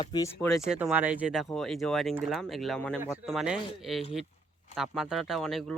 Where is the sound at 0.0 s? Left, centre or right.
Centre.